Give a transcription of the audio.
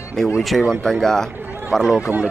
నీవు విజయవంతంగా పరలోకమును.